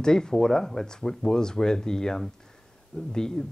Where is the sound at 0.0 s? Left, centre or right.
Centre.